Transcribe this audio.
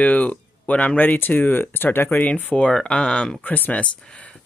When I'm ready to start decorating for Christmas.